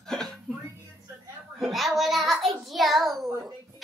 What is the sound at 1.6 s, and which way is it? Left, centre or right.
A child's voice, centre.